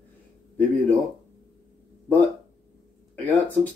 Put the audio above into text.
Maybe you don't. But I got some